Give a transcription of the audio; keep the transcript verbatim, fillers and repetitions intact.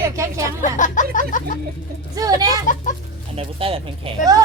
แบบแข็งๆน่ะ ซื้อแน่ อันไหนผู้ใต้แบบแข็ง เอ